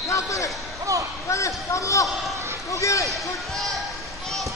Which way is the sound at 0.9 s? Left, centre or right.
Right.